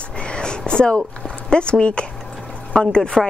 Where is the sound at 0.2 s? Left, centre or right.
Left.